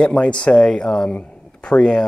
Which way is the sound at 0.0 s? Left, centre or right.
Left.